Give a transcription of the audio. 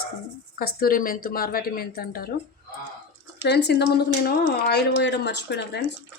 కస్తూరి మెంతు, మార్వాటి మెంతు అంటారు ఫ్రెండ్స్. ఇంత ముందుకు నేను ఆయిల్ పోయడం మర్చిపోయినా ఫ్రెండ్స్.